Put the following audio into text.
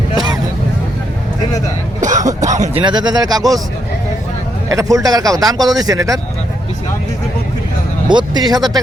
ঝিনাইদহের কাগজ, এটা ফুল টাকার কাগজ। দাম কত দিচ্ছেন এটার? 32,000 টাকা।